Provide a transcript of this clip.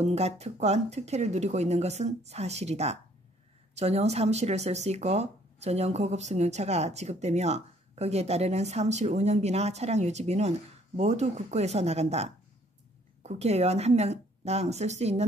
온갖 특권, 특혜를 누리고 있는 것은 사실이다. 전용 사무실을 쓸 수 있고 전용 고급 승용차가 지급되며 거기에 따르는 사무실 운영비나 차량 유지비는 모두 국고에서 나간다. 국회의원 한 명당 쓸 수 있는